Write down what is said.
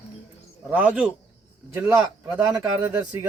రాజు జిల్లా ప్రధాన కార్యదర్శిగా.